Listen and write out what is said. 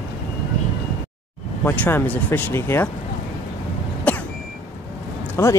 My tram is officially here. I like the